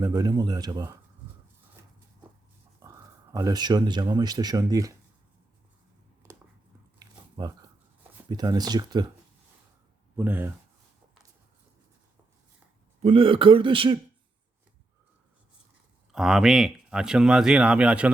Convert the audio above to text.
Böyle mi oluyor acaba? Alles schön diyeceğim ama işte schön değil. Bak. Bir tanesi çıktı. Bu ne ya? Bu ne ya kardeşim? Abi açılmaz değil abi, açılır.